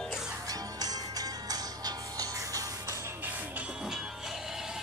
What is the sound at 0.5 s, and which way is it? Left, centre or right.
Music, right.